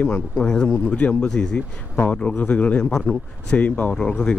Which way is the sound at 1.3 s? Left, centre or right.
Centre.